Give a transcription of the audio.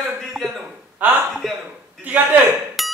Han? Tigaden.